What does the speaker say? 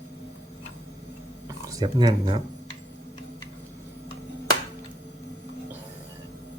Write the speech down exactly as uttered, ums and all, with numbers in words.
เสียบแน่นนะครับ